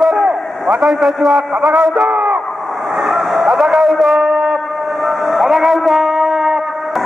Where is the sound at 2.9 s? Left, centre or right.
Centre.